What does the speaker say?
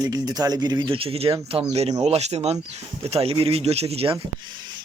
İlgili detaylı bir video çekeceğim. Tam verime ulaştığım an detaylı bir video çekeceğim.